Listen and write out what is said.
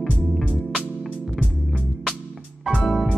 (no speech)